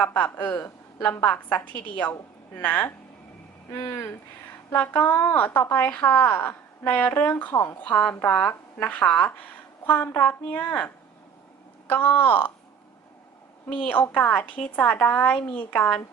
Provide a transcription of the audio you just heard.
กับแบบลำบากสักทีเดียวนะ แล้วก็ต่อไปค่ะ ในเรื่องของความรักนะคะความรักเนี่ย ก็ มีโอกาสที่จะได้มีการ